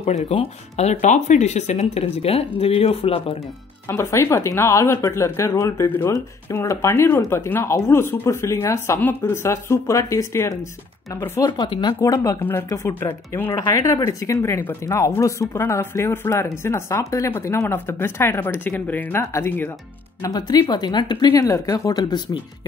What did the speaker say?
பண்ணியிருக்கோம். அதில் top 5 dishes என்னன்னு தெரிஞ்சுக்க இந்த வீடியோ ஃபுல்லாக பாருங்கள். நம்பர் 5 பார்த்தீங்கன்னா ஆழ்வார்பேட்டில் இருக்க role baby role. இவங்களோட பன்னீர் ரோல் பார்த்தீங்கன்னா அவ்வளோ சூப்பர் ஃபீலிங்காக செம்ம பெருசாக சூப்பராக டேஸ்டியாக இருந்துச்சு. நம்பர் 4 பார்த்தீங்கன்னா கோடம்பாக்கம்ல இருக்க ஃபுட் ட்ராக். இவங்களோட ஹைதராபாத் சிக்கன் பிரியாணி பார்த்தீங்கன்னா அவ்வளோ சூப்பராக நல்லா ஃப்ளேவர்ஃபுல்லாக இருந்துச்சு. நான் சாப்பிட்டதுலேயே பார்த்தீங்கன்னா one of the best Hyderabad chicken பிரியாணினா அது இங்கே தான். நம்பர் 3 பார்த்தீங்கன்னா ட்ரிப்ளிகேனில் இருக்க ஹோட்டல் பிஸ்மி.